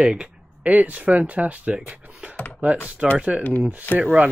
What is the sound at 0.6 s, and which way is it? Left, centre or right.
Speech, right.